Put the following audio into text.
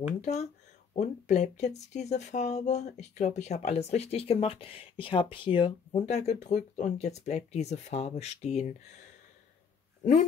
Runter und bleibt jetzt diese Farbe. Ich glaube, ich habe alles richtig gemacht. Ich habe hier runtergedrückt und jetzt bleibt diese Farbe stehen. Nun